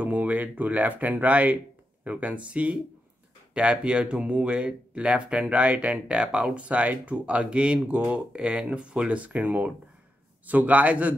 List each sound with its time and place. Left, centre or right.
0.0 s speech: right